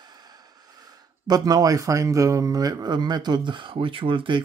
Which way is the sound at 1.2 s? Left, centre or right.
Right.